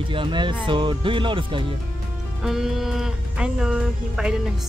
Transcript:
You, Amel. So, do you know this guy here? I know him, but I don't know his